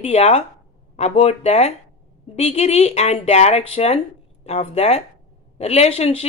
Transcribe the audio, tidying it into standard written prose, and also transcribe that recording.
Idea about the degree and direction of the relationship.